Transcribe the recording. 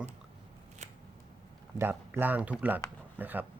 ดับล่างทุกหลักนะครับ